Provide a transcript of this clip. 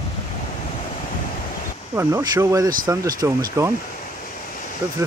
Well, I'm not sure where this thunderstorm has gone, but for the